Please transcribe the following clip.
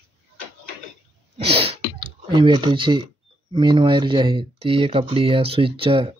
ही बॅटरीची main wire जी आहे ती एक आपली या स्विचच्या.